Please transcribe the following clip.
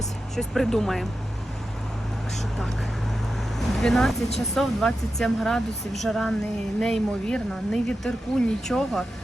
Щось придумаємо. Так що так. 12 часов, 27 градусів, жара неймовірна, ні вітерку, нічого.